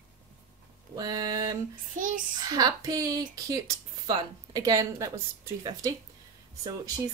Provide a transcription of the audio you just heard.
Happy, cute, fun. Again, that was 3.50. So she's